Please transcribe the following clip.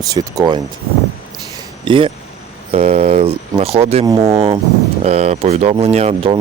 Sweatcoin. І знаходимо повідомлення.